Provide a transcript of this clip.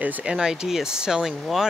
Is NID is selling water.